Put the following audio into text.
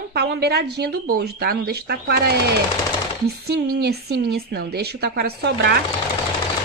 Tampar uma beiradinha do bojo, tá? Não deixa o taquara em ciminha, ciminha assim, não. Deixa o taquara sobrar.